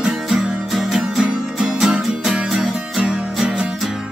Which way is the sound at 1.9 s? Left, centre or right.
Centre.